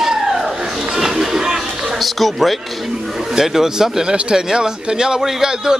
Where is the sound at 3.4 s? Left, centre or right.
Centre.